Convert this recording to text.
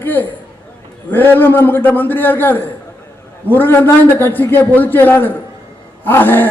வேலும் நம்ம கிட்ட மந்திரியா இருக்காரு, முருகன் தான் இந்த கட்சிக்கே பொதுச் செயலாளர். ஆக.